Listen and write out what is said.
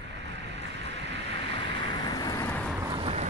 (no speech)